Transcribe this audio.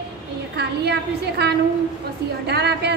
અહીંયા ખાલી આપ્યું છે ખાનું, પછી 18 આપ્યા.